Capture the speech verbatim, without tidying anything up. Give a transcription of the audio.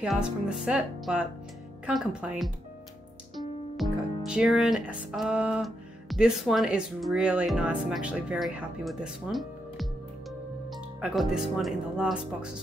P Rs from the set, but can't complain. Got Jiren S R. This one is really nice. I'm actually very happy with this one. I got this one in the last box as